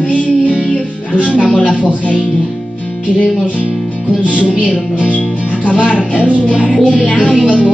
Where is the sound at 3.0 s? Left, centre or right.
Left.